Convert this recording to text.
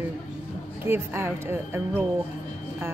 Give out a raw.